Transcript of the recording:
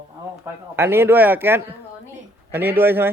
เอาไปก็เอา อันนี้ด้วยอ่ะแก๊ส อันนี้ด้วยใช่ไหม